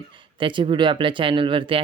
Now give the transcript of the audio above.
त्याचे व्हिडिओ आपल्या चॅनलवरती.